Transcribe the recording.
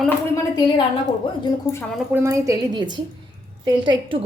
সামান্য পরিমাণে তেলে রান্না করবো, এর জন্য খুব সামান্য পরিমাণেই তেলই দিয়েছি। তেলটা একটু।